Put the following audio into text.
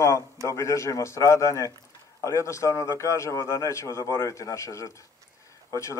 Da obilježimo stradanje, ali jednostavno da kažemo da nećemo zaboraviti naše žrtve. Hoću.